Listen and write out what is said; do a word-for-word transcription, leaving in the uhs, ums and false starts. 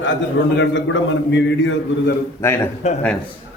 రాత్రి రెండు గంటలకు కూడా మనం మీ వీడియో గురుగారు. నాయన నాయన.